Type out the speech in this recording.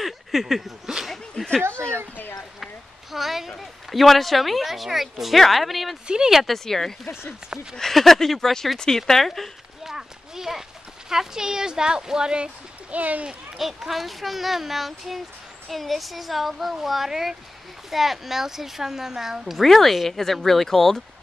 I think it's actually okay out here. Pond. You want to show me? Brush our Here, I haven't even seen it yet this year. You brush your teeth there? Yeah, we have to use that water, and it comes from the mountains, and this is all the water that melted from the mountains. Really? Is it really cold?